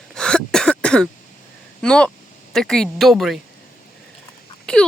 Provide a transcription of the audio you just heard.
Но такий добрий.